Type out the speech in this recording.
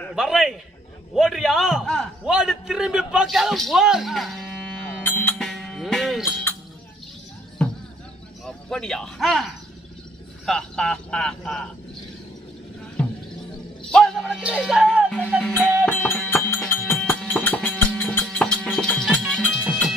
வர்றேன். ஓடுறியா? ஓடு, திரும்பி பார்க்காத ஓடு. அப்படியா?